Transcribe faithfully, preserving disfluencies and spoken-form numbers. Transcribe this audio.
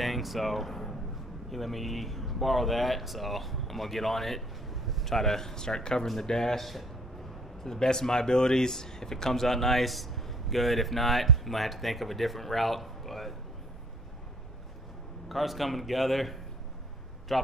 So he let me borrow that, so I'm gonna get on it, try to start covering the dash to the best of my abilities. If it comes out nice, good. If not, I might have to think of a different route, but car's coming together. Drop.